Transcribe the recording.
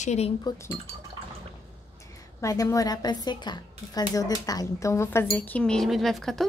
Tirei um pouquinho. Vai demorar pra secar, vou fazer o detalhe. Então, vou fazer aqui mesmo, ele vai ficar todo